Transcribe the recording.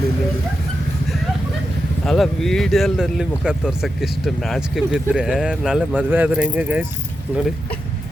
ನೋಡಿ. ಅಲ್ಲ, ವೀಡಿಯೋದಲ್ಲಿ ಮುಖ ತೋರ್ಸಕ್ಕೆ ಇಷ್ಟು ನಾಚಿಕೆ ಬಿದ್ದರೆ ನಾಳೆ ಮದುವೆ ಆದರೆ ಹೆಂಗೆ ಗೈಸ್? ನೋಡಿ.